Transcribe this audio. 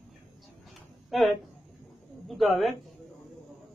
Evet, bu davet.